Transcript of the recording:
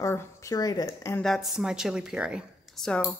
or pureed it, and that's my chili puree. So.